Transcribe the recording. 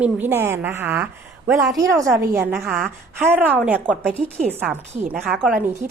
มินพี่แนนนะคะ เวลาที่เราจะเรียนนะคะ ให้เราเนี่ยกดไปที่ขีด 3 ขีดนะคะ กรณีที่